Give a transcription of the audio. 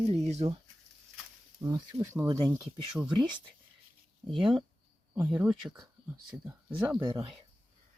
Лізу. Ось молоденький пішов в ріст. Я огірочок ось сюди забираю.